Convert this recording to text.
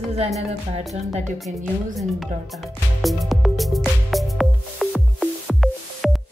This is another pattern that you can use in dot art.